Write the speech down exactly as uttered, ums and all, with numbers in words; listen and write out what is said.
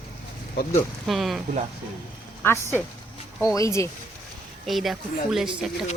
পদ্ম হুম ফুল আসছে। আসছে। ও এই যে, এই দেখো ফুল এসছে একটা।